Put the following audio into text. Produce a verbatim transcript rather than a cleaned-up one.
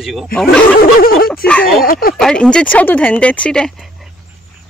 지금? 어? 빨리 이제 쳐도 된대, 치래.